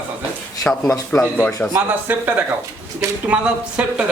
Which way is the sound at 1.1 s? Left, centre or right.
Centre.